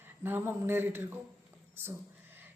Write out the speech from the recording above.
நாம் முன்னேறிட்டு இருக்கோம். ஸோ.